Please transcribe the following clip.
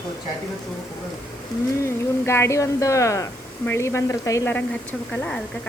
ಇವನ್ ಗಾಡಿ ಒಂದು ಮಳಿ ಬಂದ್ರೆ ತೈಲಾರಂಗೆ ಹಚ್ಚಬೇಕಲ್ಲ, ಅದಕ್ಕೆ.